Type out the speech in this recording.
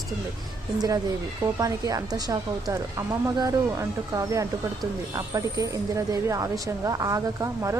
ఇందిరాదేవి కోపానికి అంతా షాక్ అవుతారు. అమ్మమ్మగారు అంటూ కావ్య అడ్డుపడుతుంది. అప్పటికే ఇందిరాదేవి ఆవేశంగా ఆగక మరో.